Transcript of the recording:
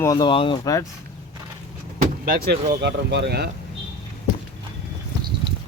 வந்து வாங்க friends. Back side row காட்டுறேன் பாருங்கள்.